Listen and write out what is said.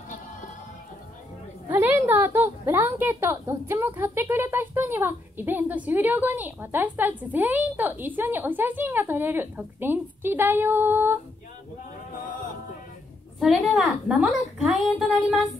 カレンダーとブランケットどっちも買ってくれた人には、イベント終了後に私たち全員と一緒にお写真が撮れる特典付きだよ。それでは間もなく開演となります。